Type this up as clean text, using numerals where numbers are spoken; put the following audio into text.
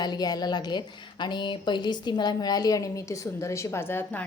यायला लागले आणि पहिलीच ती मला मिळाली आणि मी ती सुंदर अशी बाजारात.